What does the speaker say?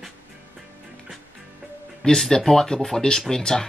This is the power cable for this printer.